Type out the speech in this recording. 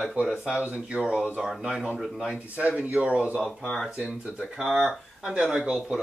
I put 1,000 euros or 997 euros of parts into the car, and then I go put